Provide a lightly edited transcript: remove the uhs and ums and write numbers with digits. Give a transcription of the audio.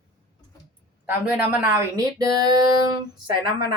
ตามด้วยน้ำมะนาวอีกนิดนึง ใส่น้ำมะนาว